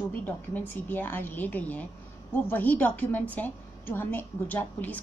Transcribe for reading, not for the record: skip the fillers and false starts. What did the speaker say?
जो भी document CBI आज ले गई है, वो वही डॉक्यूमेंट्स हैं जो हमने गुजरात पुलिस।